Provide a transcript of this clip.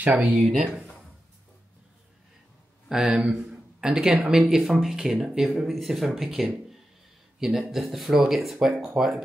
Shower unit. And again, I mean, if I'm picking, you know, the floor gets wet quite a